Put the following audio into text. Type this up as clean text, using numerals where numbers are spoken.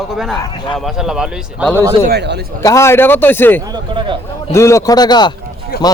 ভালো হয়েছে। কাহা, এটা কত হয়েছে? 2 লক্ষ টাকা।